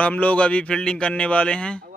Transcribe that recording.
हम लोग अभी फील्डिंग करने वाले हैं।